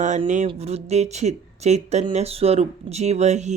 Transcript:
ने वृद्धि चित चैतन्य स्वरूप जीव ही।